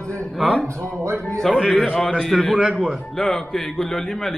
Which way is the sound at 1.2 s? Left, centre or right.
Centre.